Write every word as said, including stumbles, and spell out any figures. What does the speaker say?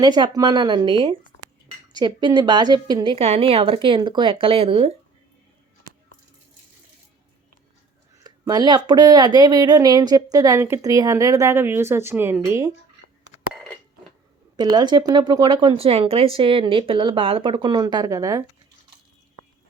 చెప్పమన్నానండి. చెప్పింది, బాగా చెప్పింది, కానీ ఎవరికి ఎందుకో ఎక్కలేదు. మళ్ళీ అప్పుడు అదే వీడియో నేను చెప్తే దానికి త్రీ హండ్రెడ్ దాకా వ్యూస్ వచ్చినాయండి. పిల్లలు చెప్పినప్పుడు కూడా కొంచెం ఎంకరేజ్ చేయండి, పిల్లలు బాధపడకుండా ఉంటారు కదా.